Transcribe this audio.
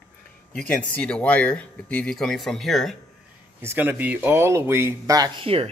You can see the wire, the PV coming from here, is gonna be all the way back here.